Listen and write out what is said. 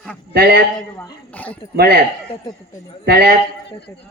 तळ्यात मळ्यात, तळ्यात.